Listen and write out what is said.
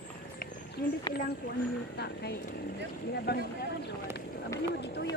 Nindot ilang kuan yuta kay ila bang abi nimo gituyo.